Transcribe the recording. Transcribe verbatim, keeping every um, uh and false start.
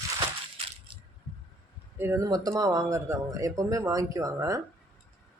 இது வந்து மொத்தமாக வாங்குறது, அவங்க எப்போவுமே வாங்கிக்குவாங்க.